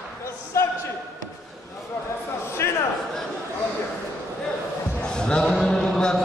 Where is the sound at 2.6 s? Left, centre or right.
Left.